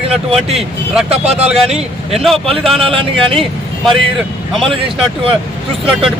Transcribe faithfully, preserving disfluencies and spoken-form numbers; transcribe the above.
జరిగినటువంటి రక్తపాతాలు కానీ, ఎన్నో బలిదానాలను కానీ మరి అమలు చేసినట్టు చూస్తున్నటువంటి.